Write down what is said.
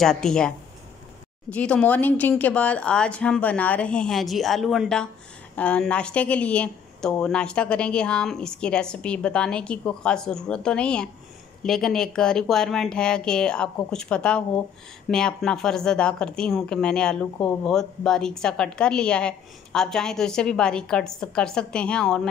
जाती है। जी तो मॉर्निंग ड्रिंक के बाद आज हम बना रहे हैं जी आलू अंडा नाश्ते के लिए। तो नाश्ता करेंगे हम। इसकी रेसिपी बताने की कोई ख़ास ज़रूरत तो नहीं है, लेकिन एक रिक्वायरमेंट है कि आपको कुछ पता हो। मैं अपना फ़र्ज़ अदा करती हूँ कि मैंने आलू को बहुत बारीक सा कट कर लिया है। आप चाहें तो इससे भी बारीक कट कर सकते हैं। और मैं।